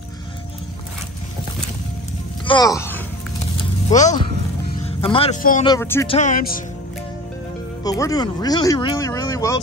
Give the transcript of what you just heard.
Oh, well, I might have fallen over 2 times, but we're doing really, really, really well.